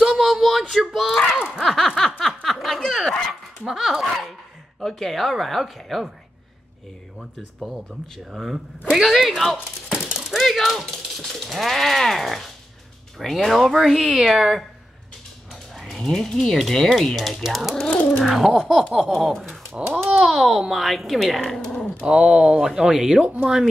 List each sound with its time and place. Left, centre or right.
0.0 s a sound: centre
3.6 s dog: centre
4.7 s speech: centre
8.4 s speech: centre
9.8 s a sound: centre
13.2 s speech: centre
15.7 s dog: centre
16.0 s speech: centre
17.7 s pigeon: left
18.2 s speech: centre
22.0 s speech: centre